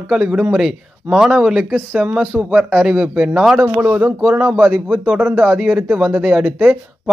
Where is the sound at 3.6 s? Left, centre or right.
Right.